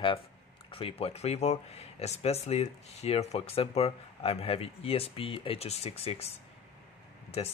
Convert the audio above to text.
Have 3.3 volt, especially here. For example, I'm having ESP8266.